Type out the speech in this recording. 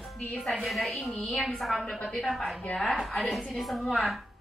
Di sajadah ini yang bisa kamu dapetin apa aja, ada di sini semua.